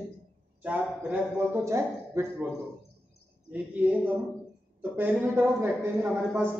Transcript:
चाहे ब्रेथ बोल दो चाहे विड्थ बोल दो, एक ही है दोनों। तो perimeter of rectangle हमारे पास।